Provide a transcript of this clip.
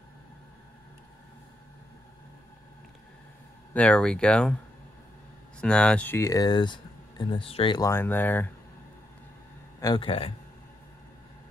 There we go. So now she is in a straight line there. Okay.